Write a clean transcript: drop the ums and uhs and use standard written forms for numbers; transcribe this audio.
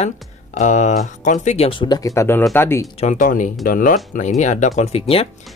config yang sudah kita download tadi. Contoh nih, download. Nah, ini ada config-nya.